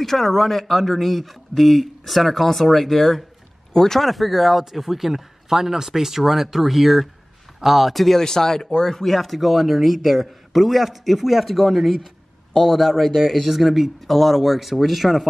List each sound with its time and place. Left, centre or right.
0.0 s speech: centre
3.7 s speech: centre
4.0 s speech: centre
8.2 s speech: centre